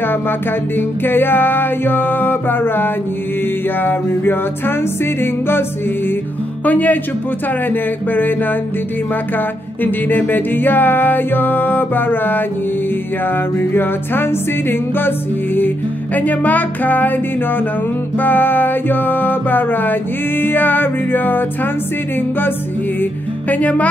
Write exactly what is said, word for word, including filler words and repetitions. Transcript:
Maka ndị nke ya, yọbara anyị ya arịrịọ. Tansi dị ngọzi, onye jupụtara n'ekpere na ndidi maka ndị na-emedi ya, yọbara anyị ya arịrịọ. Tansi dị ngọzi, enyemaka ndị nọ na mkpa, yọbara anyị ya arịrịọ. Tansi dị ngọzi, enyemaka.